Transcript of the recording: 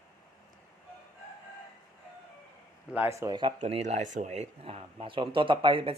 ลายสวยครับตัวนี้ลายสวยมาชมตัวต่อไปเป็น